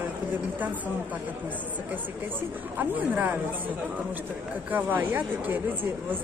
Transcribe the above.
Палернитанцам он так относится, коси-коси. А мне нравится, потому что какова я, такие люди.